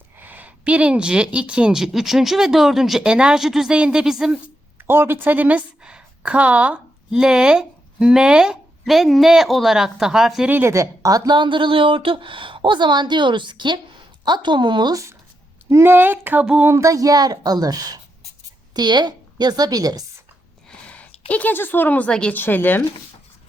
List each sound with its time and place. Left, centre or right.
0.2 s speech: right; by 4.4 s centre
4.4 s speech: right; by 10.4 s centre
10.7 s speech: right
12.8 s a woman's voice: right
15.7 s speech: right
16.6 s a woman's voice: right
18.7 s a woman's voice: right
20.7 s a woman's voice: centre
22.4 s speech: left